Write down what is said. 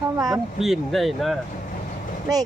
เพราะว่า มันปีนได้นะ เลข